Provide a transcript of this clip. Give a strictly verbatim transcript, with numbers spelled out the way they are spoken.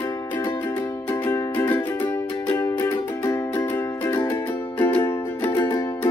(no speech)